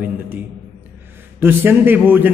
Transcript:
વિંદતિ. તુષ્યંતિ ભોજન.